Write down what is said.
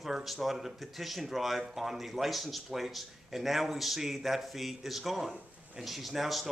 Clerk started a petition drive on the license plates, and now we see that fee is gone. And she's now started.